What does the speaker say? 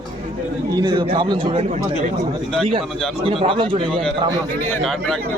ఈయన ప్రాబ్లం చూడండి, ఈయన ప్రాబ్లం చూడండి, ఆయన ప్రాబ్లం. కాంట్రాక్ట్.